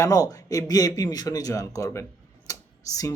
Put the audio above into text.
এই ভিআইপি মিশনে জয়েন করবেন?